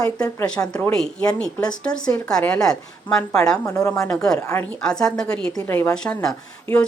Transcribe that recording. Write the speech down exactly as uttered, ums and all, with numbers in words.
आयुक्त प्रशांत रोडे यांनी cluster sale कार्यालयात मानपाडा, मनोरमा नगर आणि आझादनगर येथील रहिवाशांना.